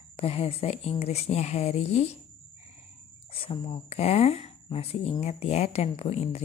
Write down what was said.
Bahasa Inggrisnya hari? Semoga masih ingat ya, dan Bu Indri.